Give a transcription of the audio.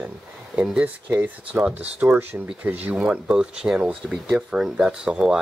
In this case, it's not distortion because you want both channels to be different. That's the whole